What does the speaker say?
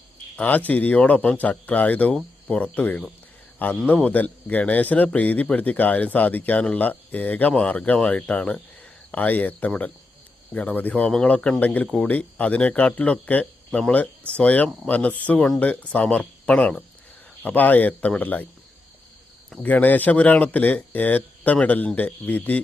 ആ ചിരിയോടൊപ്പം ചക്രായുധവും പുറത്തു വീണു. അന്നു മുതൽ ഗണേശനെ പ്രീതിപ്പെടുത്തി കാര്യം സാധിക്കാനുള്ള ഏക മാർഗമായിട്ടാണ് ആ ഏത്തമിടൽ. ഗണപതി ഹോമങ്ങളൊക്കെ ഉണ്ടെങ്കിൽ കൂടി അതിനെക്കാട്ടിലൊക്കെ നമ്മൾ സ്വയം മനസ്സുകൊണ്ട് സമർപ്പണമാണ്. അപ്പോൾ ആ ഏത്തമിടലായി. ഗണേശപുരാണത്തിൽ ഏത്തമിടലിന്റെ വിധി.